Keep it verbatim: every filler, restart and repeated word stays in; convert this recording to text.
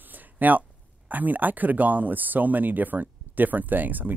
Now, I mean, I could have gone with so many different, different things. I mean,